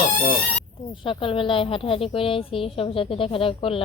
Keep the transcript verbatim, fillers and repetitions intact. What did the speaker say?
তো সকালবেলায় হাঁটাহাঁটি করে আইছি, সবার সাথে দেখা করলাম।